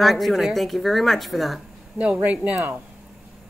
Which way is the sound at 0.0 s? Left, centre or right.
Centre.